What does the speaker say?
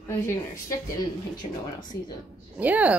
You're gonna restrict it and make sure no one else sees it. Yeah.